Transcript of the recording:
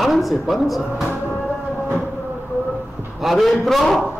Párense, párense. Adentro.